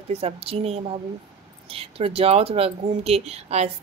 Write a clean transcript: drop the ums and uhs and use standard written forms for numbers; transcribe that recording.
पे सब्जी नहीं है बाबू, थोड़ा जाओ थोड़ा घूम के।